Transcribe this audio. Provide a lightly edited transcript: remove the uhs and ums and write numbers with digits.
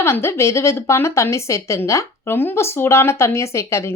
வந்து வெது வெதுப்பான தண்ணி சேர்த்துங்க. ரொம்ப சூடான தண்ணியை சேர்க்காதீங்க.